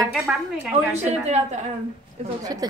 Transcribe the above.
Cái bánh đi. Oh, you should have did at the end. It's okay.